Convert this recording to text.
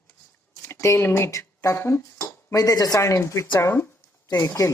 तेल मीठ टाकून मैद्याच्या चाळणीने पीठ चाळून ते केलं.